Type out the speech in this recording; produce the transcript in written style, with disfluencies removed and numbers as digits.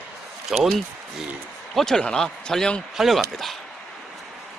좋은 이 꽃을 하나 촬영하려고 합니다.